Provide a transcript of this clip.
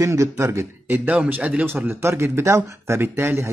ال target، الدواء مش قادر يوصل لل target بتاعه، فبالتالي.